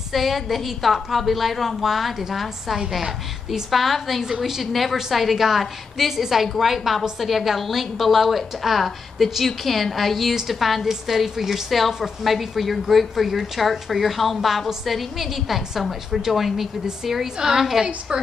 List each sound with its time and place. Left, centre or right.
0.1 s a woman's voice: centre
18.1 s a woman's voice: centre